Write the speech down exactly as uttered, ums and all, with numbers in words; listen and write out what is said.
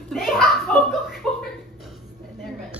They have vocal cords. And they're